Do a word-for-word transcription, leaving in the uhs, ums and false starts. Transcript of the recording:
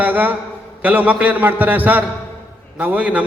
ಆಗ ಕೆಲವು ಮಕ್ಳು ಏನು ಮಾಡ್ತಾರೆ, ಸರ್ ನಾವು ಹೋಗಿ ನಮ್ಮ.